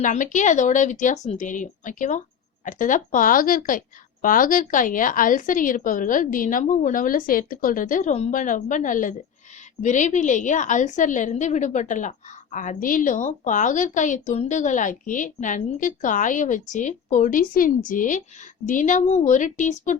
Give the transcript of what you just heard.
நமக்கே அதோட வித்தியாசம் தெரியும். ஓகேவா? அடுத்ததா பாகற்காய். பாகற்காயை அல்சர் இருப்பவர்கள் தினமும் உணவுல சேர்த்துக்கொள்றது ரொம்ப ரொம்ப நல்லது. விரைவிலேயே அல்சர்ல இருந்து விடுபட்டலாம். அதிலும் பாகற்காயை துண்டுகளாக்கி நன்கு காய வச்சு பொடி செஞ்சு தினமும் 1 டீஸ்பூன்.